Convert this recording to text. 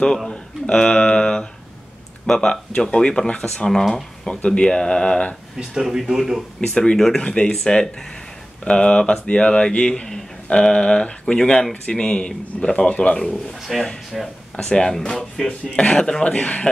Itu Bapak Jokowi pernah ke sono waktu dia Mr. Widodo. Mr. Widodo, they said, pas dia lagi kunjungan ke sini beberapa waktu lalu. ASEAN, ASEAN. ASEAN. Motivasi. Termotivasi.